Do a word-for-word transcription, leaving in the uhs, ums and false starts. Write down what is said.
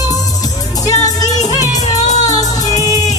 जागी है आंखें।